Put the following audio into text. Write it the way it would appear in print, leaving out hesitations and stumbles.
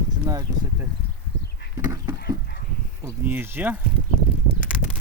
Починають носити обніжжя.